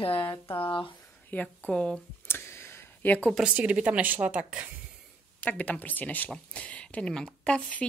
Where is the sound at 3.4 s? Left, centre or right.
Right.